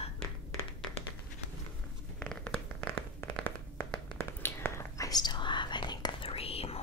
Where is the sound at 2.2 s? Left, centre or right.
Centre.